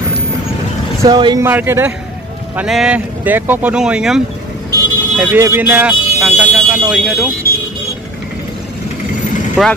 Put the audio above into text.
Sé oying market é, mane dekko kodung oyingém. Heavy heavy né kangkan kangkan oyingé dung. Pura.